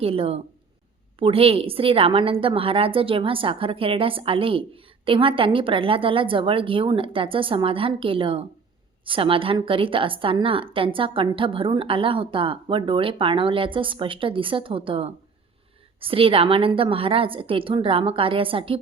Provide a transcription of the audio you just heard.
केलं. पुढे श्री रामानंद महाराज जेव्हा साखरखेर्ड्यास आले तेव्हा त्यांनी प्रल्हादाला जवळ घेऊन त्याचं समाधान केलं. समाधान करीत असताना त्यांचा कंठ भरून आला होता व डोळे पाणावल्याचं स्पष्ट दिसत होतं. श्री रामानंद महाराज तेथून रामकार्यासाठी.